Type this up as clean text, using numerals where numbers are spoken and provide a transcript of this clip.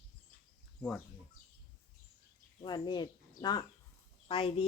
งวดนี้ วันนี้เนาะไปดี